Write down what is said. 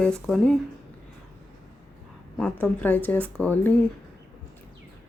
వేసుకొని మొత్తం ఫ్రై చేసుకోవాలి.